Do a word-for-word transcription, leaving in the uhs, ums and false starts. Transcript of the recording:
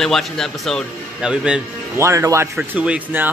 Watching the episode that we've been wanting to watch for two weeks now.